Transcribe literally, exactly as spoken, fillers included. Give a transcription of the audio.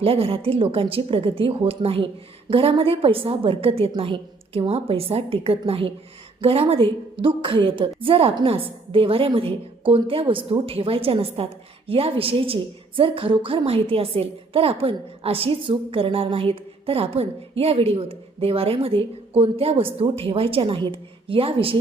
आपल्या घरातील लोकांची प्रगती होत नाही, घरामध्ये पैसा बरकत येत नाही किंवा पैसा टिकत नाही, घरामध्ये दुःख येतं. जर आपणास देवाऱ्यामध्ये कोणत्या वस्तू ठेवायच्या नसतात याविषयीची जर खरोखर माहिती असेल तर आपण अशी चूक करणार नाहीत. तर आपण या व्हिडिओत देवाऱ्यामध्ये कोणत्या वस्तू ठेवायच्या नाहीत याविषयी.